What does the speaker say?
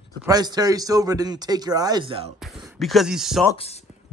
Surprised Terry Silver didn't take your eyes out because he sucks.